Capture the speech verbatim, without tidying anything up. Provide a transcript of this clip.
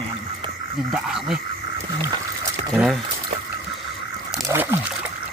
ดินดากเว้ย จังได